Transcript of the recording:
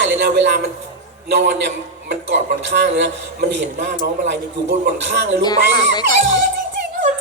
เลยนะ เวลามัน นอนเนี่ยมันกอดหมอนข้างเลยนะ มันเห็นหน้าน้องมาลัยเนี่ยอยู่บนหมอนข้างเลยรู้ไหม จริงๆเหรอ